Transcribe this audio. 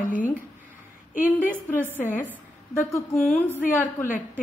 In this process, the cocoons, they are collected.